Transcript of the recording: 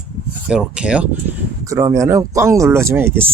이렇게요. 그러면은 꽉 눌러주면 이게.